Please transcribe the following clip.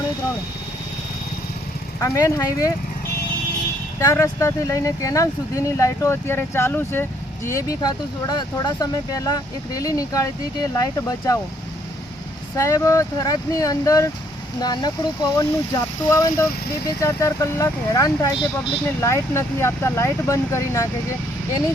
3 આ main highway ચાર રસ્તાથી લઈને કેનાલ સુધીની લાઇટો અત્યારે ચાલુ છે. જીઈબી ખાતું થોડા થોડા સમય પહેલાં એક રેલી નીકાળી હતી કે લાઇટ બચાવો. સાહેબ, થરાદની અંદર નાનકડું પવનનું ઝાપટું આવે ને તો 2-2, 4-4 કલાક હેરાન થાય છે પબ્લિકને. લાઇટ નથી આપતા, લાઇટ બંધ કરી નાખે છે. એની.